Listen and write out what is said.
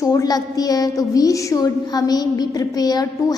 चोट लगती है तो we should, हमें be prepare to.